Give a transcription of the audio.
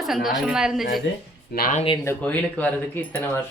சந்தோஷமா இருந்துச்சு. நாங்க இந்த கோயிலுக்கு வர்றதுக்கு இத்தனை வருஷம்.